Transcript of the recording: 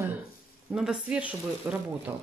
Надо свет, чтобы работал.